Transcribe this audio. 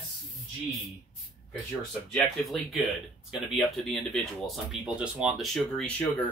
SG, because you're subjectively good. It's going to be up to the individual. Some people just want the sugary sugar.